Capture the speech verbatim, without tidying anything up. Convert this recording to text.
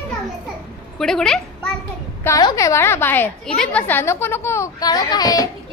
कुठे कुठे? काळोख आहे बाळा बाहेर, इथेच बसा. नको नको, काळोख आहे.